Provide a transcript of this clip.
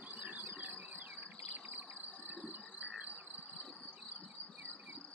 (no speech)